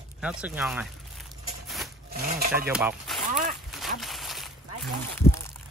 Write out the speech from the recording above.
Hết sức ngon này. Cho vô bọc. Đó.